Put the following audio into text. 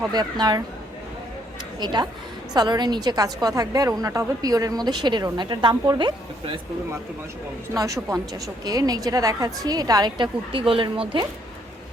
হবে আপনার এটা সালোয়ারের নিচে কাজ করা থাকবে, আর ওড়নাটা হবে পিওরের মধ্যে শেডের ওড়না। এটার দাম পড়বে প্রাইস পড়বে মাত্র 950। 950। ওকে, নেক্সট যেটা দেখাচ্ছি এটা আরেকটা কুর্তি গোলের মধ্যে।